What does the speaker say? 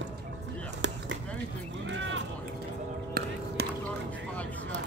Yeah. If anything, we need the point. I thought it was 5-7.